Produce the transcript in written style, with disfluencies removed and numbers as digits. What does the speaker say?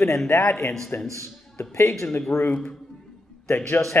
In that instance, the pigs in the group that just